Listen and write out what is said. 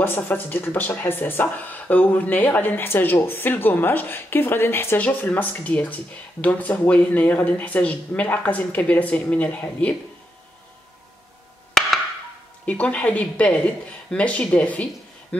وصفات ديال البشرة الحساسة. وهنايا غادي نحتاجو في ال gommage كيف غادي نحتاجو في الماسك ديالتي. Donc حتى هو هنايا غادي نحتاج ملعقتين كبيرتين من الحليب، يكون حليب بارد ماشي دافي.